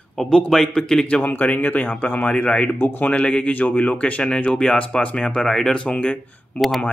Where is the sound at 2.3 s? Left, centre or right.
Left.